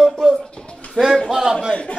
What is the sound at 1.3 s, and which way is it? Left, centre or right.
Speech, centre.